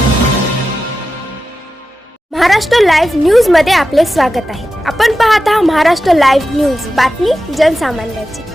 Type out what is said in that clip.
Maharashtra live news मध्ये आपले स्वागत आहे. आपण पाहत आहात महाराष्ट्र लाईव्ह न्यूज, बातमी जनसामान्याची.